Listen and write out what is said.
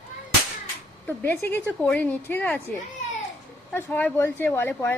তো বেশি কিছু করিনি, ঠিক আছে। তা সবাই বলছে, বলে পরে।